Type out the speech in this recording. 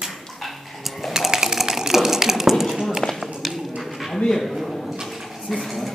Amir.